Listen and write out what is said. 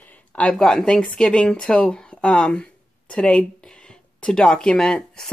I've gotten Thanksgiving till today to document.